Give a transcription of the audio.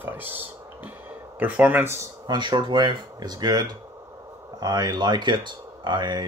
Device. Performance on shortwave is good. I like it. I